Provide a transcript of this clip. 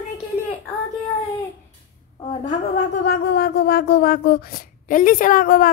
के लिए आ गया है। और भागो भागो भागो भागो भागो भागो, जल्दी से भागो भागो।